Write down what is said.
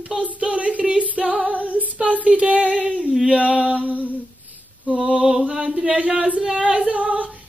Apostole Hrista Spasitelja, o Andreja zvezdo.